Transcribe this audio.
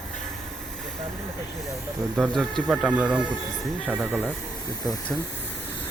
তো দরজার চিপাটা আমরা রং করতেছি সাদা কালার, দেখতে পাচ্ছেন।